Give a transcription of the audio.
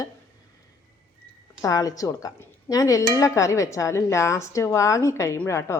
താളിച്ച് കൊടുക്കാം. ഞാൻ എല്ലാ കറി വെച്ചാലും ലാസ്റ്റ് വാങ്ങി കഴിയുമ്പോഴാട്ടോ.